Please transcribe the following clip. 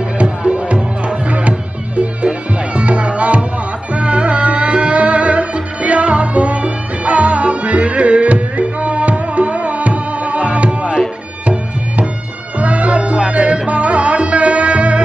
Ya mung Amerika.